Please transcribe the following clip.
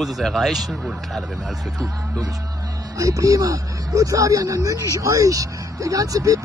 Erreichen und klar, da werden wir alles für tun, logisch. Hey, prima. Gut, Fabian, dann wünsche ich euch, der ganze Bit.